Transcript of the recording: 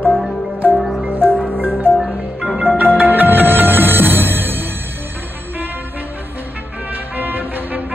(no speech)